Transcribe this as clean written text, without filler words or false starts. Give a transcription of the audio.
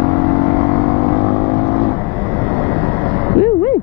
Woo-wee.